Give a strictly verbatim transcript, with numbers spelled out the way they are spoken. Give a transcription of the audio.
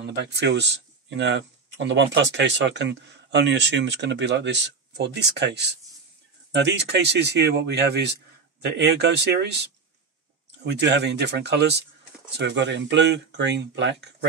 On the back feels, you know, on the OnePlus case, so I can only assume it's gonna be like this for this case. Now these cases here, what we have is the Airgo series. We do have it in different colors. So we've got it in blue, green, black, red.